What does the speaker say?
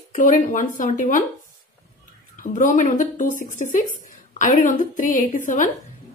Chlorine 171, bromine வந்து 266, iodine வந்து 387.